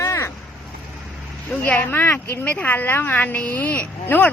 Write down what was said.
าก ลูกใหญ่มากกินไม่ทันแล้วงานนี้นู่น。